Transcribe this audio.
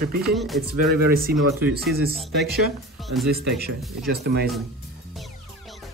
Repeating, it's very, very similar to, see this texture and this texture. It's just amazing.